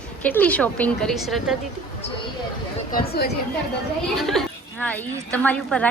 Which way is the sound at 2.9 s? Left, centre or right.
Left.